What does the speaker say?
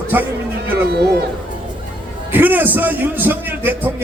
자유민주주의라고. 그래서 윤석열 대통령.